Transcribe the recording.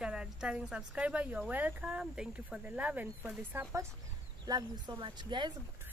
You are a returning subscriber, you are welcome. Thank you for the love and for the support. Love you so much, guys.